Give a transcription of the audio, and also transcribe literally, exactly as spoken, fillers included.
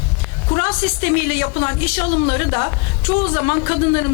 Kura sistemiyle yapılan iş alımları da çoğu zaman kadınların